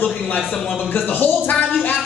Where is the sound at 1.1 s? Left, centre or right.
Left.